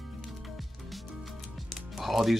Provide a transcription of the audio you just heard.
Oh, these